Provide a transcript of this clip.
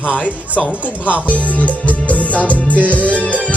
หาย 2 กุมภาพันธ์ ต่ำเกิน